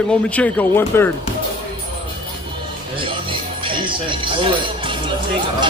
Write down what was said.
Lomachenko, 130. Defense, Floyd, Lomachenko.